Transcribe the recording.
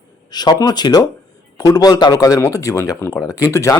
স্বপ্ন ছিল ফুটবল তারকাদের মতো জীবনযাপন করার, কিন্তু।